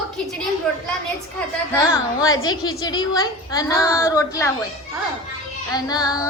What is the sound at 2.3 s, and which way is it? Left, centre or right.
Speech, left.